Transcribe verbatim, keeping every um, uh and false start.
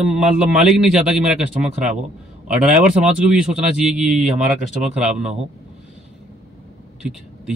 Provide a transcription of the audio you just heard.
मतलब मालिक नहीं चाहता कि मेरा कस्टमर ख़राब हो, और ड्राइवर समाज को भी ये सोचना चाहिए कि हमारा कस्टमर ख़राब ना हो, ठीक है। तो।